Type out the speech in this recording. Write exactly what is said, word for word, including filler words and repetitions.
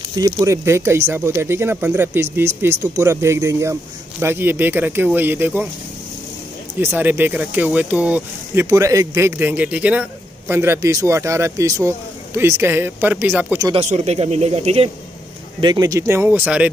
तो ये पूरे बैग का हिसाब होता है, ठीक है ना। पंद्रह पीस बीस पीस तो पूरा बैग देंगे हम। बाकी ये बैग रखे हुए, ये देखो ये सारे बैग रखे हुए, तो ये पूरा एक बैग देंगे, ठीक है ना। पंद्रह पीस हो, अठारह पीस हो, तो इसका है पर पीस आपको चौदह सौ रुपये का मिलेगा, ठीक है। बैग में जितने हो वो सारे।